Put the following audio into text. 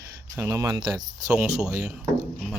ถังน้ำมันแต่ทรงสวยอยู่น้ำมัน